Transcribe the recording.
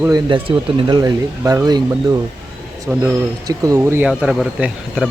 ಏನು ಜಾಸ್ತಿ ಹೊತ್ತು ನಿಂದಲ್ಲ ಇಲ್ಲಿ. ಬರೋದು ಹಿಂಗೆ ಬಂದು, ಸೊ ಒಂದು ಚಿಕ್ಕದು ಊರಿಗೆ ಯಾವ ಥರ ಬರುತ್ತೆ ಆ ಥರ.